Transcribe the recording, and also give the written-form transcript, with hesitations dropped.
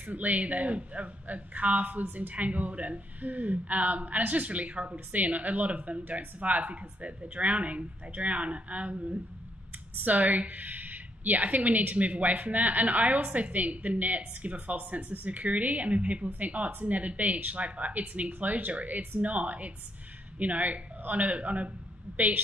Recently, a calf was entangled, and it's just really horrible to see. And a lot of them don't survive because they're drowning. They drown. So, yeah, I think we need to move away from that. And I also think the nets give a false sense of security. I mean, people think, oh, it's a netted beach, like it's an enclosure. It's not. It's, you know, on a beach.